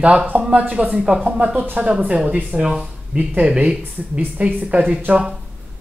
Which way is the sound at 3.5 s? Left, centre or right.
Right.